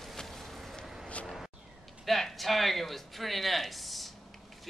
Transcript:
That tiger was pretty nice.